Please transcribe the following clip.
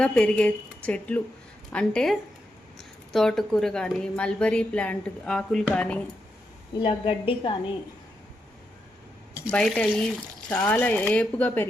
పెరిగే చెట్లు అంటే తోటకూర కానీ, మల్బరీ ప్లాంట్ ఆకులు కానీ, ఇలా గడ్డి కానీ బయట ఈ చాలా ఏపుగా పెరిగి.